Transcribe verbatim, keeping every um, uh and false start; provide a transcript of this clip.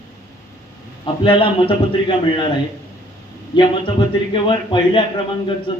आपल्याला मतपत्रिका मिळणार आहे. या मतपत्रिकेवर पहिल्या क्रमांकाचं.